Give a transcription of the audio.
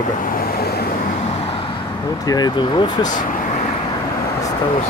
Вот я иду в офис. Осталось